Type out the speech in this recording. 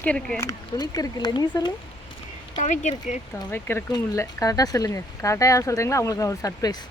இருக்கு. குளிக்கிறதுக்கு இல்லை, நீ சொல்லு. துவைக்கிறதுக்கு. துவைக்கிறதுக்கும் இல்லை. கரெக்டாக சொல்லுங்கள். கரெக்டாக யார் சொல்கிறீங்களோ அவங்களுக்கு நான் ஒரு சர்ப்ரைஸ்.